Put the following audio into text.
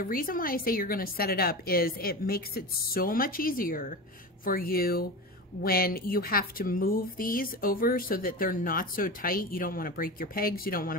The reason why I say you're going to set it up is it makes it so much easier for you when you have to move these over so that they're not so tight. You don't want to break your pegs. You don't want